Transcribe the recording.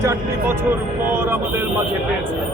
4টি বছর পর আমাদের মাঝে পেয়েছে।